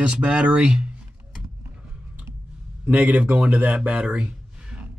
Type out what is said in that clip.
This battery, negative going to that battery.